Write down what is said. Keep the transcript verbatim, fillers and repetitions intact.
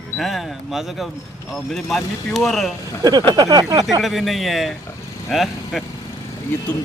हां, माझं का अं, म्हणजे मा- मी प्युअर, इकडं तिकडे बी नाही आहे. हा? हे तुम.